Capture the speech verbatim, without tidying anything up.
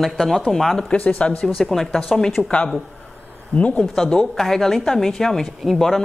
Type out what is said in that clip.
Conectar numa tomada, porque vocês sabem, se você conectar somente o cabo no computador, carrega lentamente realmente, embora não